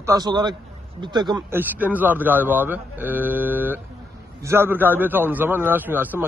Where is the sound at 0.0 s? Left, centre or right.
Centre.